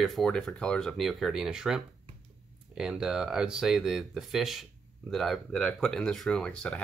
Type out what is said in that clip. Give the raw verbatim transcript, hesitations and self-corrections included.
Or four different colors of Neocaridina shrimp, and uh, I would say the the fish that I that I put in this room, like I said, I